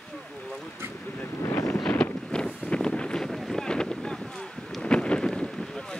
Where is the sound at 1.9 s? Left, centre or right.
Centre.